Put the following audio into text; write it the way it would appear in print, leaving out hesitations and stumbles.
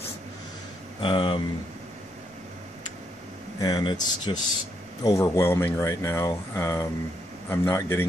And it's just overwhelming right now. I'm not getting